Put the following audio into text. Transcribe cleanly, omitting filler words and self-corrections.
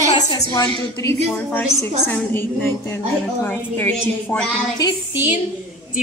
Class has 1, 2, 3, 4, 5, 6, 7, 8, 9, 10, 11, 12, 13, 14, 15.